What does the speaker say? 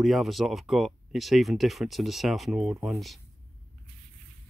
The others that I've got. It's even different to the South Norwood ones.